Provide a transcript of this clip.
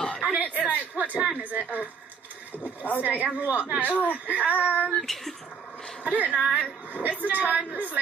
And it's like, what time is it? Oh. Oh, don't you have a watch? No. I don't know. It's the time that's